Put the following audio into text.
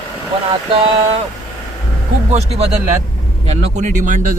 पण आता खूप गोष्टी बदलल्यात. यांना कोणी डिमांडच.